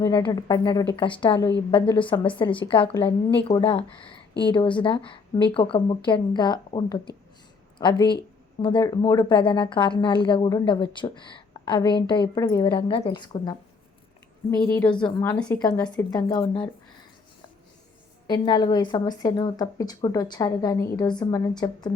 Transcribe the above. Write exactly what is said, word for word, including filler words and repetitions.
పడినటువంటి కష్టాలు, ఇబ్బందులు, సమస్యలు, చికాకులు అన్నీ కూడా ఈ రోజున మీకు ఒక ముఖ్యంగా ఉంటుంది. అవి మొద మూడు ప్రధాన కారణాలుగా కూడా ఉండవచ్చు. అవేంటో ఇప్పుడు వివరంగా తెలుసుకుందాం. మీరు ఈరోజు మానసికంగా సిద్ధంగా ఉన్నారు. ఎన్నాళ్ళు ఈ సమస్యను తప్పించుకుంటూ వచ్చారు, కానీ ఈరోజు మనం చెప్తున్న.